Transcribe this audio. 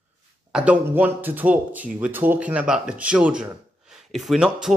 I don't want to talk to you. We're talking about the children. If we're not talking